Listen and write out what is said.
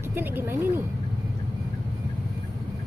Kita nak pergi mana ni?